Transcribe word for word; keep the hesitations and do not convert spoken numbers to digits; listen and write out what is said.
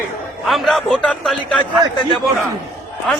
আমরা ভোটার তালিকায় থাকতে দেব না।